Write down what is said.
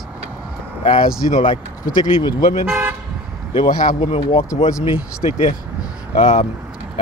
As you know, like particularly with women, they will have women walk towards me, stick their